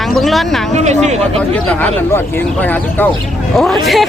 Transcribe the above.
หนังเบิ้งร้อนหนัง ตอนยึดทหารนั่นรอดเก่ง159 โอเค